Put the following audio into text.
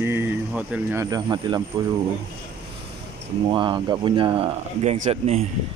Ini hotelnya ada mati lampu semua, nggak punya genset nih.